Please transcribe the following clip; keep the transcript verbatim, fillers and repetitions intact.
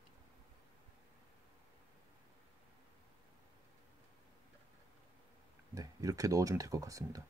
네, 이렇게 넣어주면 될 것 같습니다.